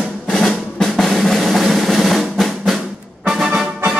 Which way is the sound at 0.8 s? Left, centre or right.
Centre.